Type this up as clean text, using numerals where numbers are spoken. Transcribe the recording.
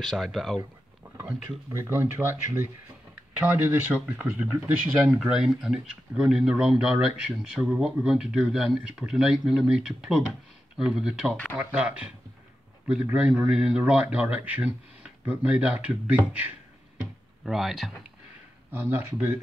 Side, but we're going to actually tidy this up because this is end grain and it's going in the wrong direction. So what we're going to do then is put an 8mm plug over the top like that, with the grain running in the right direction, but made out of beech. Right. And that'll be